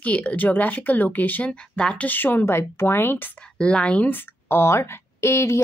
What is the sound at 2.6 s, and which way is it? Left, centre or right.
Speech, left.